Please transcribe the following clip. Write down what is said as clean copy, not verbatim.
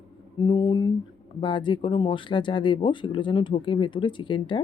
নুন বা যে কোনো মশলা যা দেবো সেগুলো যেন ঢোকে ভেতরে চিকেনটা।